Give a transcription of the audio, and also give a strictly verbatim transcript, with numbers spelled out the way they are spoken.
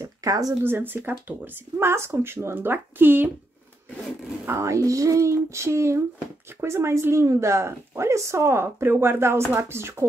Casa duzentos e quatorze. Mas, continuando aqui... Ai, gente, que coisa mais linda! Olha só, pra eu guardar os lápis de cor.